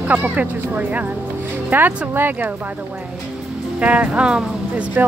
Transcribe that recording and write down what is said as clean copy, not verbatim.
A couple pictures for you, hon. That's a Lego, by the way. That is built.